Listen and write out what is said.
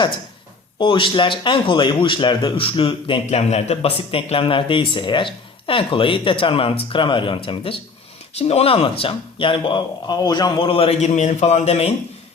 O işler en kolayı bu işlerde, üçlü denklemlerde, basit denklemlerde ise eğer en kolayı determinant Cramer yöntemidir. Şimdi onu anlatacağım. Yani bu hocam oralara girmeyelim falan demeyin.